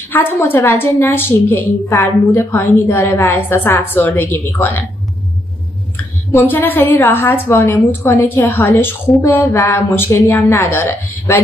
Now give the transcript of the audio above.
حتی متوجه نشیم که این فرد mood پایینی داره و احساس افسردگی می‌کنه. ممکنه خیلی راحت وانمود کنه که حالش خوبه و مشکلی هم نداره، ولی.